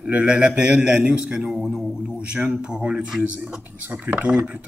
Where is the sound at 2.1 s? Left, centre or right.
Right.